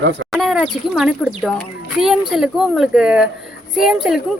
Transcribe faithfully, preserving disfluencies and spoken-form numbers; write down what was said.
மாநகராட்சிக்கு மனு கொடுத்துட்டோம். சிஎம் செல்லுக்கும் உங்களுக்கு சிஎம் செல்லுக்கும்.